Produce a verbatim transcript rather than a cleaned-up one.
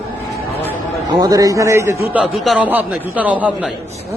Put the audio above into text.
আমাদের এইখানে এই যে জুতা, জুতার অভাব নাই, জুতার অভাব নাই।